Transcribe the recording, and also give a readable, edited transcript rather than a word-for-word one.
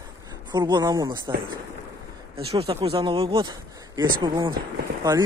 Фургон ОМОНа стоит. Это что ж такое за Новый год? Есть кругом полиция.